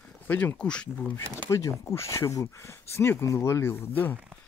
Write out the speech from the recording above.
Пойдем кушать будем сейчас. Пойдем кушать сейчас будем. Снегу навалило, да.